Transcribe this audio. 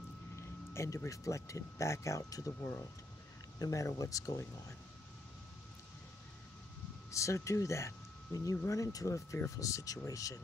and to reflect it back out to the world, no matter what's going on. So do that. When you run into a fearful situation,